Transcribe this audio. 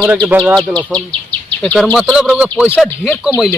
हमरा के भगा देलसन। एकर मतलब रउआ पैसा ढेर कमैले।